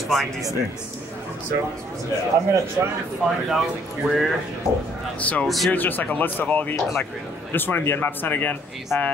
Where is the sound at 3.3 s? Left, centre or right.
Centre.